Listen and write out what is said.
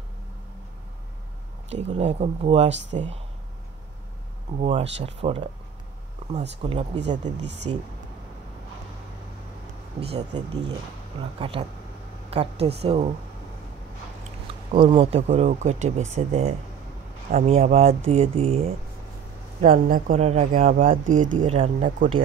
তো এগুলো এখন বুয়া আসছে, বুয়া আসার পরে মাছগুলো ভিজাতে দিছি, ভিজাতে দিয়ে ওরা কাটতেছে, ও ওর মতো করে ও কেটে বেছে দেয়। আমি আবার ধুয়ে ধুয়ে রান্না করার আগে আবার ধুয়ে ধুয়ে রান্না করি।